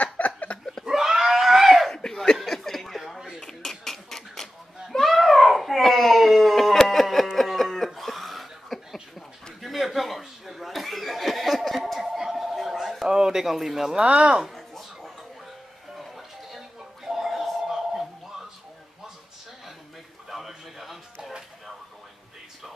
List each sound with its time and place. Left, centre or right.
0.0 s a sound: left
0.8 s screaming: centre
1.9 s chuckle: centre
3.3 s a sound: centre
4.9 s baby cry: centre
7.3 s cough: centre
9.6 s chuckle: centre
12.5 s a sound: centre
14.0 s speech: right
14.5 s a sound: centre
16.0 s music: centre
20.2 s music: centre